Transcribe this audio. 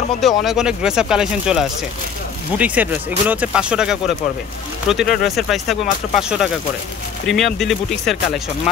মধ্যে অনেক অনেক dress up collection চলে আসছে। বুটিক্সের ড্রেস, এগুলো হচ্ছে 500 টাকা করে পড়বে। প্রতিটা ড্রেসের প্রাইস থাকবে মাত্র 500 টাকা করে। প্রিমিয়াম দিল্লি বুটিক্সের কালেকশন।